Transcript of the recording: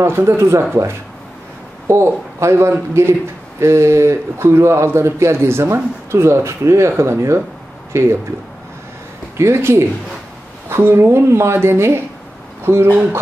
Altında tuzak var. O hayvan gelip kuyruğa aldanıp geldiği zaman tuzağa tutuluyor, yakalanıyor, şey yapıyor. Diyor ki kuyruğun madeni, kuyruğun